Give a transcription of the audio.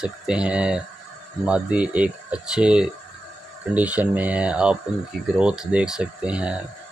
सकते हैं मादी एक अच्छे कंडीशन में है, आप उनकी ग्रोथ देख सकते हैं।